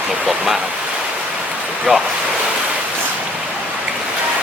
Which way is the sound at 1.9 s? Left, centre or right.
Right.